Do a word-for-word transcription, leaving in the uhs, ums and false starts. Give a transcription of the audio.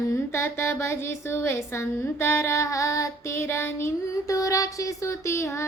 ಸಂತತ ಭಜಿಸುವೆ ಸಂತರ ಹತ್ತಿರ ನಿಂತು ರಕ್ಷಿಸುತಿಹ.